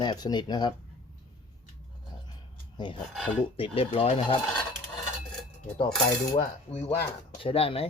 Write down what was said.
นบสนิทนะครับ นี่ครับทะลุติดเรียบร้อยนะครับ เดี๋ยวต่อไปดูว่าวีว่าใช้ได้ไหม